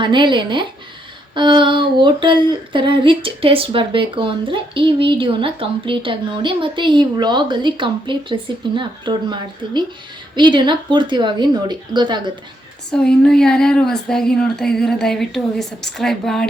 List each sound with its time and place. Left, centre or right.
0.0 s a sound: centre
10.3 s speech: centre
12.9 s a woman's voice: centre